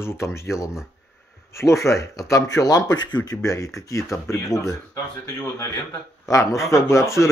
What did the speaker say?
Там сделано. Слушай, а там что, лампочки у тебя и какие там приблуды? Нет, там светодиодная лента. А, ну чтобы от.